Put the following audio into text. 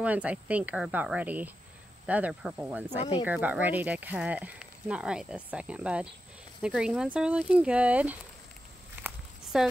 Ones I think are about ready. The other purple ones I think are about ready to cut. Not right this second, bud. The green ones are looking good. So